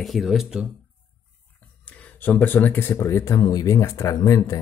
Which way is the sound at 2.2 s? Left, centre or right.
Left.